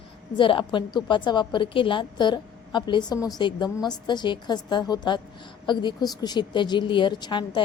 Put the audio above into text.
जर आपण तुपाचा वापर केला तर आपले समोसे एकदम मस्त असे खस्ता होतात, अगदी खुसखुशीत त्याची लेअर छान तयार.